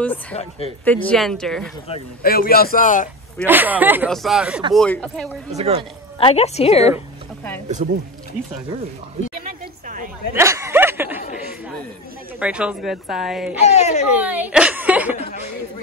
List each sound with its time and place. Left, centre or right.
0.0 s a woman's voice: centre
2.2 s speech: left
3.4 s a woman's voice: centre
5.6 s speech: centre
6.1 s speech: centre
7.6 s speech: right
9.3 s a sound: right
10.3 s snicker: centre
12.4 s a woman's voice: centre
13.7 s speech: left
14.1 s speech: centre